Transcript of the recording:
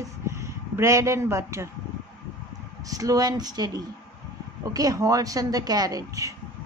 Bread and butter. Slow and steady. Okay, horse and the carriage.